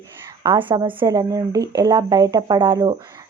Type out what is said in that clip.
ఆ సమస్యల నుండి ఎలా బయటపడాలో.